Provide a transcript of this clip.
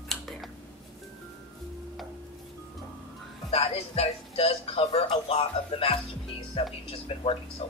There. That does cover a lot of the masterpiece that we've just been working so